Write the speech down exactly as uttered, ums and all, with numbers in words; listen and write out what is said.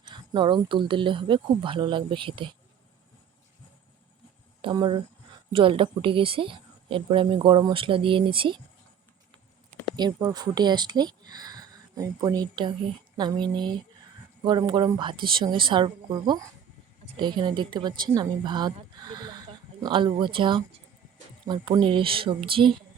নরম তুলতুলে হবে, খুব ভালো লাগবে খেতে। তো আমার জলটা ফুটে গেছে, এরপরে আমি গরম মশলা দিয়ে নিছি। এরপর ফুটে আসলেই আমি পনিরটাকে নামিয়ে নিয়ে গরম গরম ভাতের সঙ্গে সার্ভ করব। তো এখানে দেখতে পাচ্ছেন আমি ভাত, আলু ভাজা আর পনিরের সবজি।